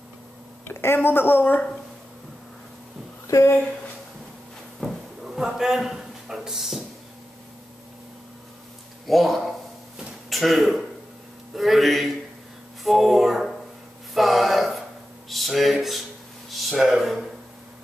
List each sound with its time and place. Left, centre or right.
0.7 s a woman's voice: left
3.3 s speech: left
4.7 s a sound: centre
9.0 s music: centre
10.3 s speech: centre
12.8 s music: centre
14.1 s a sound: centre
15.2 s speech: centre